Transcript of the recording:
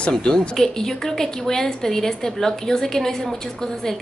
Ok, y yo creo que aquí voy a despedir este vlog. Yo sé que no hice muchas cosas el